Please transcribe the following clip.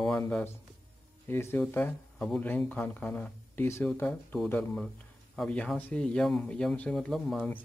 भगवान दास। ए से होता है अब्दुल रहीम खान खाना, टी से होता है तोडरमल। अब यहाँ से यम, यम से मतलब।